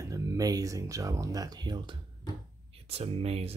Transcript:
An amazing job on that hilt. It's amazing.